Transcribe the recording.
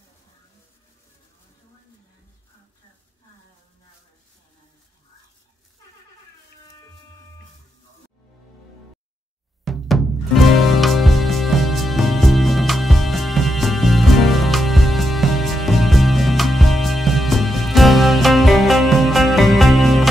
Down. Winter Wonderland has popped up. I've never seen anything like it.